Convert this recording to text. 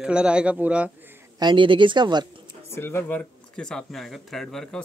Colour आएगा पूरा। And ये देखिए इसका work, silver work के साथ में आएगा, थ्रेड वर्क है।